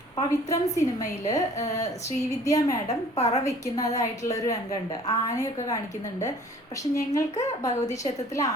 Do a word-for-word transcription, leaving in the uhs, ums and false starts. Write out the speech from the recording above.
പവിത്രം സിനിമയിൽ ശ്രീവിദ്യ മാഡം പറ വെക്കുന്നതായിട്ടുള്ളൊരു രംഗമുണ്ട്, ആനയൊക്കെ കാണിക്കുന്നുണ്ട്. പക്ഷെ ഞങ്ങൾക്ക് ഭഗവതി ക്ഷേത്രത്തിൽ.